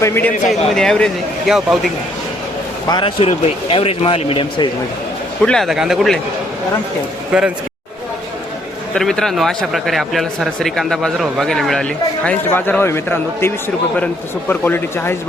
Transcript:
Medium साईजमध्ये average आहे. घ्या हो पावती घ्या. 1200 रुपये ॲव्हरेज माल मीडियम साईजमध्ये. कुठला आहे आता कांदा? कुठले? करंज. तर मित्रांनो, अशा प्रकारे आपल्याला सरासरी कांदा बाजारभाव बघायला मिळाले. हायेस्ट बाजारभाव आहे मित्रांनो 2300 रुपयेपर्यंत सुपर क्वालिटीचे हायेस्ट.